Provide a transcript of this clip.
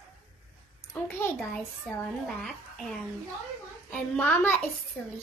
Okay guys, so I'm back and Mama is sleeping.